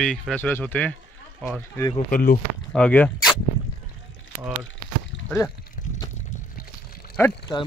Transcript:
Fresh व्रेश होते हैं। और ये देखो कल्लू आ गया। और अरे हट।